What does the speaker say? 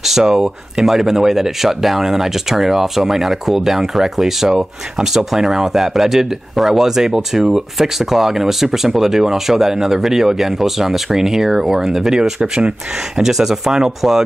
So it might have been the way that it shut down and then I just turned it off, so it might not have cooled down correctly. So I'm still playing around with that. But I did, or I was able to fix the clog, and it was super simple to do, and I'll show that in another video again, posted on the screen here or in the video description. And just as a final plug,